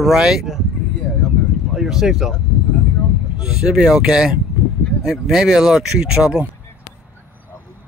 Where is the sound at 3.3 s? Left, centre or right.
Centre.